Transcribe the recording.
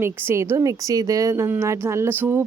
Mix ചെയ്ത് നന്നായിട്ട് നല്ല.